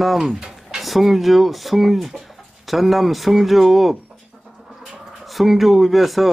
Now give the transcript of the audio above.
전남 승주읍에서.